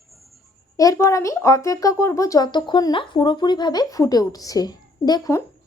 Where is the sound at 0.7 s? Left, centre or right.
Centre.